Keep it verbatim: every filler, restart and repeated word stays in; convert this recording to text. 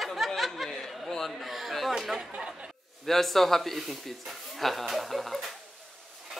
Buono. Buono. They are so happy eating pizza.